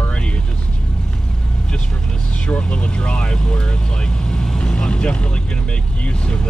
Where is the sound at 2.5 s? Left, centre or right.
Left.